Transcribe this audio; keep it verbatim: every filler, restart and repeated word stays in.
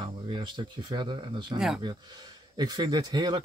Gaan we weer een stukje verder en dan zijn Ja. we weer. Ik vind dit heerlijk.